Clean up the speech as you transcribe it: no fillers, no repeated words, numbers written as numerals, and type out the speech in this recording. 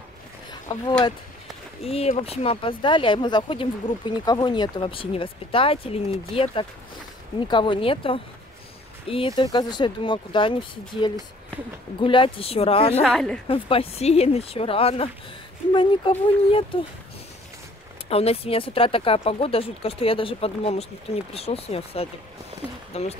Вот. И, в общем, мы опоздали, а мы заходим в группу, никого нету вообще, ни воспитателей, ни деток, никого нету. И только зашли, я думаю, куда они все делись? Гулять еще рано, в бассейн еще рано. Думаю, никого нету. А у нас сегодня с утра такая погода жуткая, что я даже подумала, может, никто не пришел сегодня в садик. Потому что